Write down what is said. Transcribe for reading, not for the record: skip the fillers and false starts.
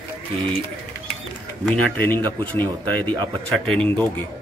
कि बिना ट्रेनिंग का कुछ नहीं होता। यदि आप अच्छा ट्रेनिंग दोगे।